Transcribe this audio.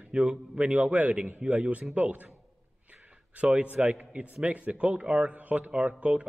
When you are welding, you are using both. So it's like it makes the cold arc, hot arc, cold